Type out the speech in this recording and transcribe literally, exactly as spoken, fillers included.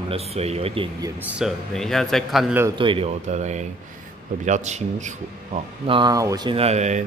我们的水有一点颜色，等一下再看热对流的嘞，会比较清楚哦。那我现在呢，